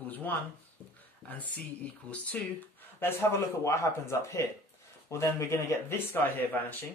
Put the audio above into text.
Equals 1 and c equals 2, let's have a look at what happens up here. Well, then we're going to get this guy here vanishing.